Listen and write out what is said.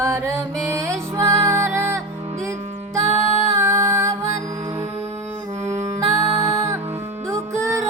परमेश्वर दित्ता वन्ना दुख।